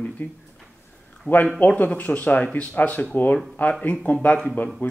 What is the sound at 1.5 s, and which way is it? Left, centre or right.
Speech, left.